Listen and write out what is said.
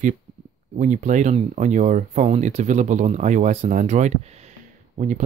When you play it on your phone, it's available on iOS and Android. When you play